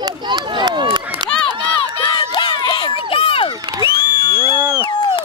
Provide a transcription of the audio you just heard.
Go, go, go, go, go! Yeah.